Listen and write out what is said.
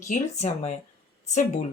Кільцями цибульку.